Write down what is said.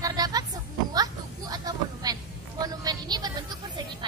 Terdapat sebuah tugu atau monumen. Monumen ini berbentuk persegi.